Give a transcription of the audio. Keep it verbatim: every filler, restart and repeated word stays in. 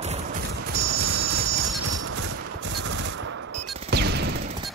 (no speech)